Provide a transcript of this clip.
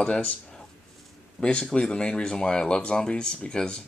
Valdess. Basically, the main reason why I love zombies because